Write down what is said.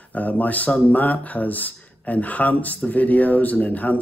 My son Matt has enhanced the videos and enhanced